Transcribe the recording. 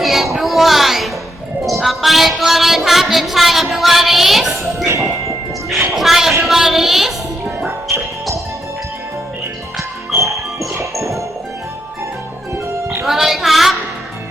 เขียนด้วย ต่อไปตัวอะไรครับเด็กชายอับดุลวาริส เด็กชายอับดุลวาริส ตัวอะไรครับ